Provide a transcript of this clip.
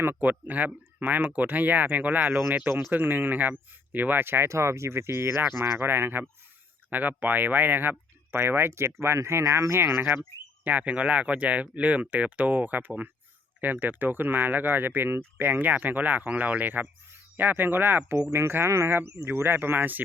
มากดนะครับ ไม้มากดให้หญ้าแพงโกล่าลงในตมครึ่งหนึ่งนะครับ หรือว่าใช้ท่อ PVC ลากมาก็ได้นะครับ แล้วก็ปล่อยไว้นะครับ ปล่อยไว้7 วันให้น้ำแห้งนะครับหญ้าแพงโกล่าก็จะเริ่มเติบโตครับผม เริ่มเติบโตขึ้นมาแล้วก็จะเป็นแปลงหญ้าแพงโกล่าของเราเลยครับหญ้าแพงโกล่าปลูกหนึ่งครั้งนะครับ อยู่ได้ประมาณ